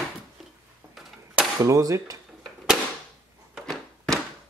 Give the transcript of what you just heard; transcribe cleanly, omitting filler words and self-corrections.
Close it.